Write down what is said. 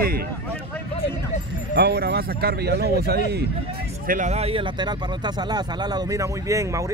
Ahora va a sacar Villalobos ahí. Se la da ahí el lateral para donde está Salah. Salah la domina muy bien. Mauricio.